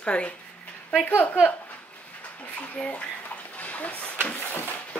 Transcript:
Putty. Wait, cool. If you get this.